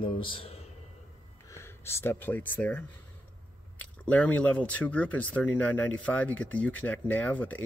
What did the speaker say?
Those step plates there. Laramie Level 2 group is $39.95. You get the Uconnect Nav with the